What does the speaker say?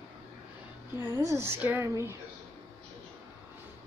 Man, this is scaring me.